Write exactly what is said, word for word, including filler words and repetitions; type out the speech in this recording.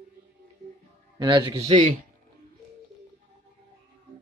And as you can see,